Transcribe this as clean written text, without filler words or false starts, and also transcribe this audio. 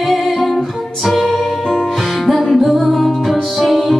건지 난 묻고 싶.